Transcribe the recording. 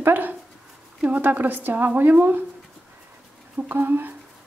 Тепер його так розтягуємо руками.